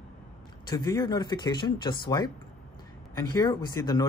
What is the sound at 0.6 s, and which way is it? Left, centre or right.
Speech, centre.